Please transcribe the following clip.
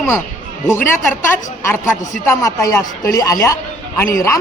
भोगण्याकरताच अर्थात सीतामाता या स्थळी आल्या आणि राम.